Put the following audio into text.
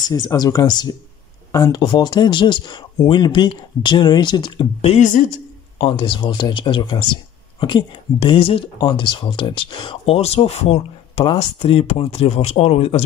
As you can see, and voltages will be generated based on this voltage, as you can see. Okay, based on this voltage. Also for plus 3.3 volts, always, as